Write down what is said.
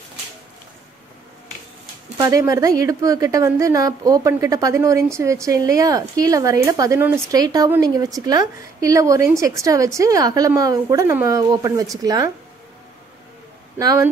இப்போ அதே மாதிரி தான் இடுப்பு கிட்ட வந்து நான் ஓப்பன் கிட்ட 11 இன்ச்சு வச்சேன் இல்லையா, கீழே வரையில 11 ஸ்ட்ரெயிட்டாகவும் நீங்கள் வச்சுக்கலாம், இல்லை 1 இன்ச் எக்ஸ்ட்ரா வச்சு அகலமாகவும் கூட நம்ம ஓப்பன் வச்சுக்கலாம். நான் வந்து